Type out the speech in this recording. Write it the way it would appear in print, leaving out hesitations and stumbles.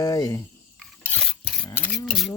ย อ้าว